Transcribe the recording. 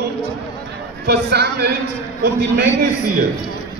Versammelt und die Menge sieht.